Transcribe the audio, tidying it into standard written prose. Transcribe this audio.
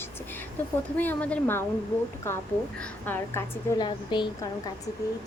তো প্রথমেই আমাদের মাউন্ট বোর্ড, কাপড় আর কাঁচি তো লাগবেই, কারণ কাঁচি দিয়েই।